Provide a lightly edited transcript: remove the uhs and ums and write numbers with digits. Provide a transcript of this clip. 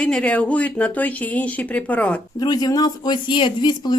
Не реагують на той чи інший препарат. Друзі, в нас ось є 2,5